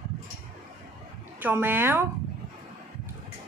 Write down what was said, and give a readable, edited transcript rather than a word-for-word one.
Comel.